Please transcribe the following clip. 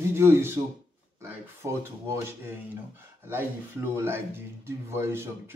Video is so like fun to watch, and you know, I like the flow, like the deep voice of.